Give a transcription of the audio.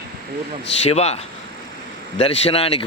శివ దర్శనానికి.